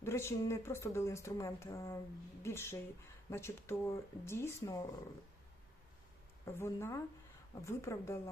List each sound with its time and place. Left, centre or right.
0.0 s speech: centre
6.4 s speech: centre